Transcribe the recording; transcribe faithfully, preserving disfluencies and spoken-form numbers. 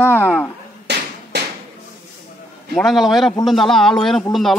முழங்கால உயரம் புல்லு இருந்தாலும் ஆள் உயரம் புல்லு இருந்தாலும்.